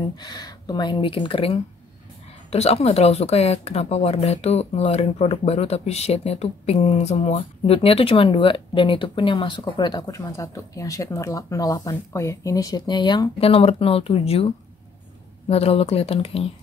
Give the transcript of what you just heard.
Lumayan bikin kering. Terus aku nggak terlalu suka ya kenapa Wardah tuh ngeluarin produk baru tapi shade-nya tuh pink semua. Nude-nya tuh cuma dua dan itu pun yang masuk ke kulit aku cuma satu, yang shade 08. Oh ya, ini shade-nya yang nomor 07. Nggak terlalu kelihatan kayaknya.